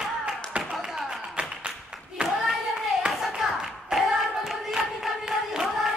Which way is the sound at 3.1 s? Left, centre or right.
Centre.